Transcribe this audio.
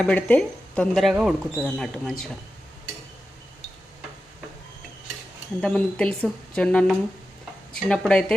పెడితే తొందరగా ఉడుకుతుంది అన్నట్టు మంచిగా. ఎంతమందికి తెలుసు జొన్నన్నము? చిన్నప్పుడైతే.